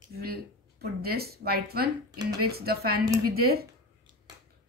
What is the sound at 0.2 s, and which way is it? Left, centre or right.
Speech, right.